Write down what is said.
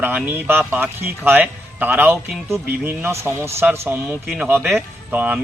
প্রাণী বা পাখি খায়, তারাও কিন্তু বিভিন্ন সমস্যার সম্মুখীন হবে। তো আমি